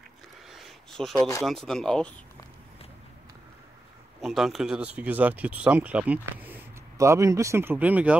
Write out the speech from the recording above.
So schaut das Ganze dann aus. Und dann könnt ihr das, wie gesagt, hier zusammenklappen. Da habe ich ein bisschen Probleme gehabt.